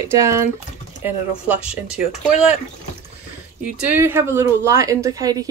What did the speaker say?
Down and it'll flush into your toilet. You do have a little light indicator